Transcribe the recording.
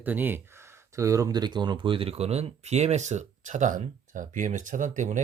했더니 제가 여러분들에게 오늘 보여드릴 거는 BMS 차단. 자, BMS 차단 때문에.